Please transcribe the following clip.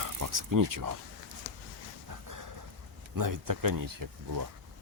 Максику, нічого. Так. Навіть така ніч, як була.